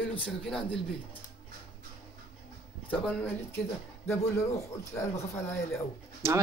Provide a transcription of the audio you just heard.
لهم سكاكين عند البيت. طبعا أنا لقيت كده، ده بيقول لي روح، قلت لا أنا بخاف على عيالي قوي.